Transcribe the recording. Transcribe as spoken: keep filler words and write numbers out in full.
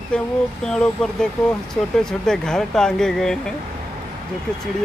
वो पेड़ों पर देखो छोटे छोटे घर टांगे गए हैं जो कि चिड़िया।